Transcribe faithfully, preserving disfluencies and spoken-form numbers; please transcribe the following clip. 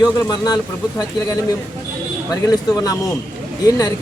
ఉద్యోగుల మరణాలు ప్రభుత్వ హత్యలుగానే మేము పరిగణిస్తూ ఉన్నాము. దీన్ని.